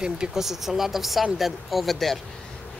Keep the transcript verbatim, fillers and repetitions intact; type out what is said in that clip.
Because it's a lot of sun then over there.